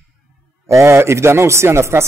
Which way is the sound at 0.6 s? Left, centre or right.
Right.